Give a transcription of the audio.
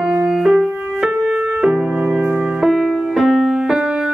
(no speech)